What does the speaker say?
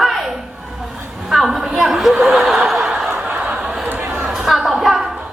อ้าวทำไมเงียบ อ้าวตอบยัง